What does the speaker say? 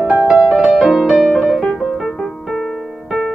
(no speech)